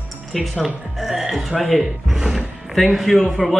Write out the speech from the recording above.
Take some and try it. Thank you for watching.